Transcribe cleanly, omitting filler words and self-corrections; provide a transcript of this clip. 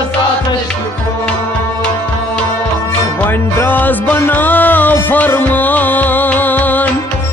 One دراس بنا فرمان۔